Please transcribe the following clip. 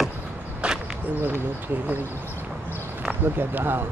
It wasn't no TV. Look at the house.